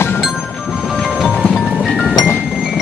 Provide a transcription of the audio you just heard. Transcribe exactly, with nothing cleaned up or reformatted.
(no speech)